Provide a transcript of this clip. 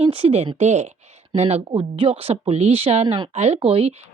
Insidente na nag-udyok sa pulisya ng Alcoy.